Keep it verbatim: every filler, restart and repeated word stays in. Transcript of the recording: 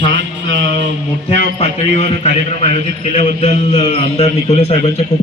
छान अ, मोठ्या पातळीवर कार्यक्रम आयोजित केल्याबद्दल अ, आमदार निकोले साहेबांचे खूप.